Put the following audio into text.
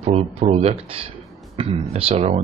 Product. It's around.